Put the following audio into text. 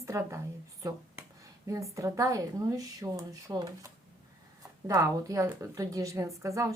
Страдає, все. Він страдає, ну і що? Що? Да, от я тоді ж він сказав,